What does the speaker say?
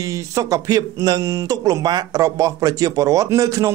សុខភាពនិងទុក្ខលំបាករបស់ប្រជាពលរដ្ឋនៅក្នុង។